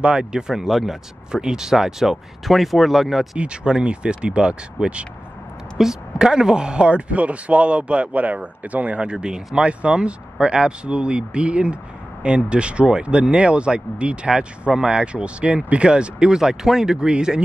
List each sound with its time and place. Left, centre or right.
0.0 s speech: centre
0.7 s speech: centre
1.3 s speech: centre
3.3 s speech: centre
5.8 s speech: centre